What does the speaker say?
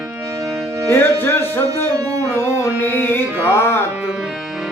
એ છે સદગુણોની ઘાત.